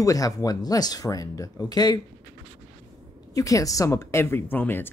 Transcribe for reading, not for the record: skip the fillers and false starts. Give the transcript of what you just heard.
You would have one less friend, okay? You can't sum up every romance.